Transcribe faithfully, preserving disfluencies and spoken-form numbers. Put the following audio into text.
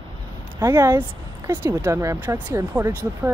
Hi guys, Christy with Dunram Trucks here in Portage la Prairie.